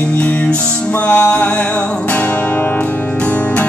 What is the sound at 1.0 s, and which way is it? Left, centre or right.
Music, left.